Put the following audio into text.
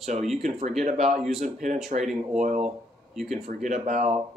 So you can forget about using penetrating oil. You can forget about